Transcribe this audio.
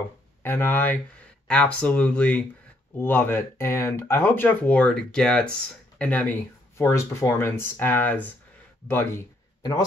And I absolutely love it. And I hope Jeff Ward gets an Emmy for his performance as Buggy. And also,